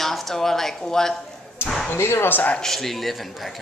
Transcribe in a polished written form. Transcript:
After all, like what? Well, neither of us actually live in Peckham.